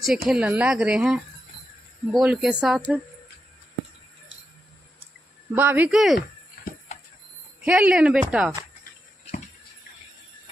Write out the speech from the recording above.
बच्चे खेलने लग रहे हैं बॉल के साथ। भाविक खेल लेना बेटा।